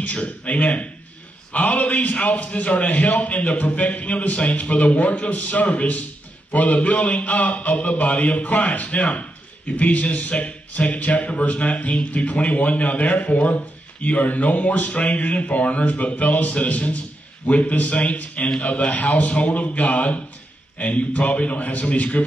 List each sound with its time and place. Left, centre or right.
0.0 s a man's voice: left
8.4 s a man's voice: left
8.7 s a man's voice: left